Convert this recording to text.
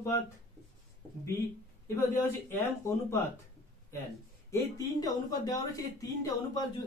অনুপাত বি, এভাবে দেওয়া হয়েছে এম অনুপাত এন। এই তিনটে অনুপাত দেওয়া রয়েছে। এই তিনটে অনুপাত।